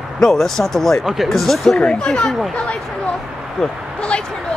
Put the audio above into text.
No, that's not the light. Okay, because it's flickering. Oh my God, the light turned off. Look. The light turned off.